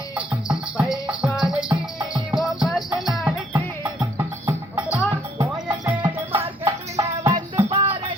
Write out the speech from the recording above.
Fine quality, உன் personality. அப்புறம் கோயம்பேடு மார்க்கெட்டில வந்து பாரு.